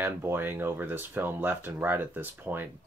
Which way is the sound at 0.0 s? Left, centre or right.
Right.